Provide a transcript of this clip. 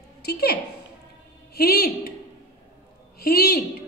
ठीक है। Heat, heat.